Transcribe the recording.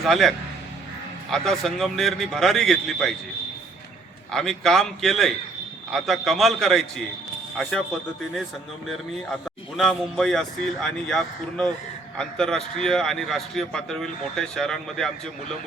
झाल्यात, आता संगमनेरनी भरारी घेतली पाहिजे. आम्ही काम केलंय, आता कमाल करायची आहे. अशा पद्धतीने संगमनेरनी आता पुन्हा मुंबई असतील आणि या पूर्ण आंतरराष्ट्रीय आणि राष्ट्रीय पातळीवरील मोठ्या शहरांमध्ये आमचे मुलं.